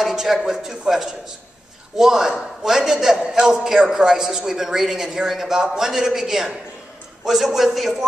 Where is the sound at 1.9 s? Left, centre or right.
Centre.